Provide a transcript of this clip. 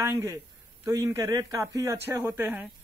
आएंगे तो इनके रेट काफी अच्छे होते हैं।